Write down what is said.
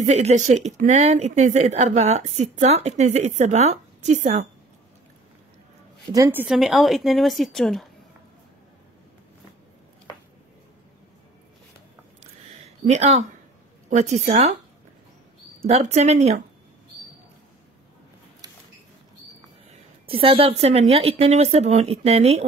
زائد لا شيء 2، 2 زائد 4 6، 2 زائد 7 9. إذن 962. 109 ضرب 8، 9 ضرب 8 72، 2.